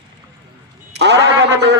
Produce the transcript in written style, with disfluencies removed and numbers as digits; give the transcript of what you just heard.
ఆరో బహుమతి.